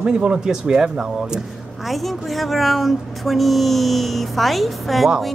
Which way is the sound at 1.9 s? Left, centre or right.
Centre.